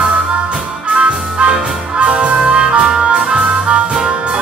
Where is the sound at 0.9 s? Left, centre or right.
Right.